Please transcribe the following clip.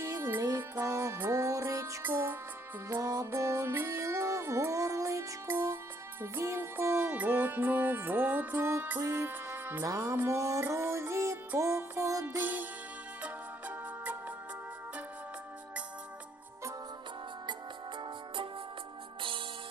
Півника горечко, заболіло горлечко, він холодну воду пив, на морозі походив.